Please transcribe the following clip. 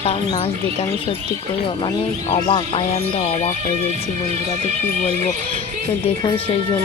তার নাচ দেখে আমি সত্যি করে মানে অবাক, I am the অবাক হয়ে গেছি বন্ধুরা। তো কী বলবো, তো দেখুন সেই জন্য।